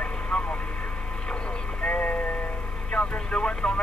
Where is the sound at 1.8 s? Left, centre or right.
Left.